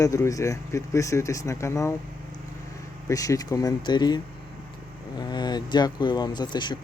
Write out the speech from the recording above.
Друзі, підписуйтесь на канал, пишіть коментарі. Дякую вам за те, що